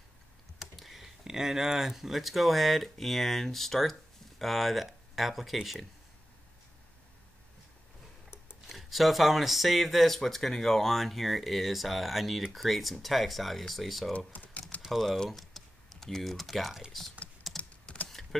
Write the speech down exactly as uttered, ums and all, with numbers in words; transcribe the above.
And uh, let's go ahead and start uh, the application. So if I want to save this, what's gonna go on here is uh, I need to create some text, obviously. So hello, you guys. Put